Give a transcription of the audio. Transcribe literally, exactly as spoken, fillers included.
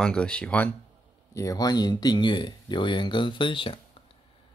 按个喜欢，也欢迎订阅、留言跟分享。